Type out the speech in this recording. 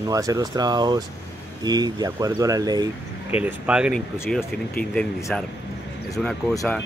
No hacer los trabajos y de acuerdo a la ley que les paguen, inclusive los tienen que indemnizar. Es una cosa.